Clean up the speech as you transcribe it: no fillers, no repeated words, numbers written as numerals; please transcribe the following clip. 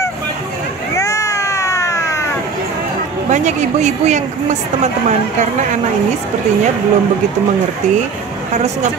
Ya. Banyak ibu-ibu yang gemes teman-teman, karena anak ini sepertinya belum begitu mengerti harus ngapain.